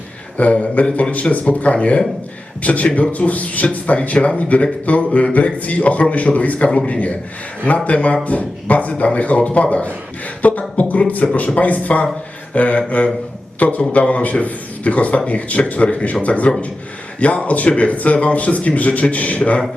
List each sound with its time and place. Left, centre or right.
0.3 s a man's voice: left
10.8 s a sound: left
11.3 s a man's voice: left